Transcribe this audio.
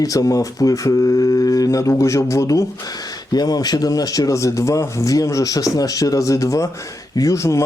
Ma wpływ na długość obwodu. Ja mam 17 razy 2, wiem, że 16 razy 2 już.